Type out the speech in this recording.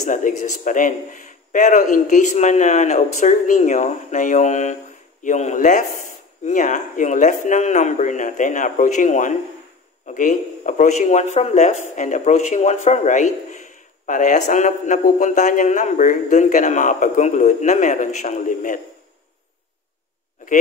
Not exist pa rin. Pero in case man na na-observe ninyo na yung left niya, yung left ng number natin na approaching 1, okay? Approaching 1 from left and approaching 1 from right, parehas ang napupuntahan niyang number, dun ka na makapag-conclude na meron siyang limit.